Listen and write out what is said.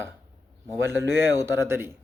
মোবাইলটা লুয়ে ও তাড়াতাড়ি।